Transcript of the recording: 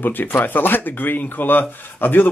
Budget price. I like the green colour. The other